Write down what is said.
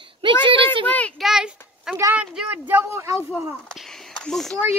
Make sure to wait, guys. I'm gonna do a double alpha hop before you.